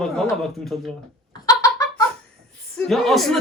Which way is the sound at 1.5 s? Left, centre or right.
Centre.